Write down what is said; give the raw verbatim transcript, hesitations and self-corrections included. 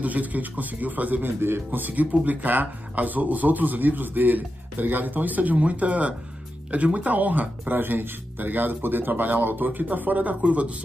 Do jeito que a gente conseguiu fazer vender, conseguiu publicar as, os outros livros dele, tá ligado? Então isso é de muita, é de muita honra pra gente, tá ligado? Poder trabalhar um autor que tá fora da curva do